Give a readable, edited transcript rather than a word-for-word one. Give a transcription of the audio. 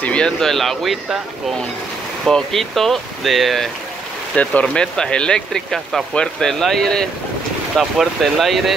Recibiendo el agüita con poquito de tormentas eléctricas. Está fuerte el aire, está fuerte el aire.